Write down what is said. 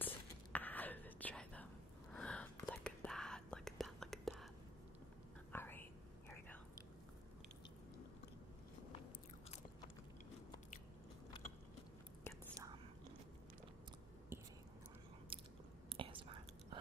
Ah, try them. Look at that, look at that, look at that. Alright, here we go. Get some eating ASMR.